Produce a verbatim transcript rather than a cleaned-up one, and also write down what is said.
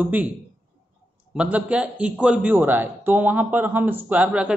B, मतलब क्या equal भी हो रहा है, तो वहां पर हम स्क्वायर ब्रैकेट।